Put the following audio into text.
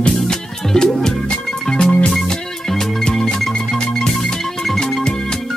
(no speech)